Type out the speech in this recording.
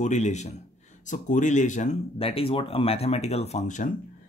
Correlation. So correlation, that is what a mathematical function.